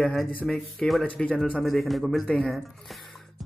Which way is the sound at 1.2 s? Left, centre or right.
Centre.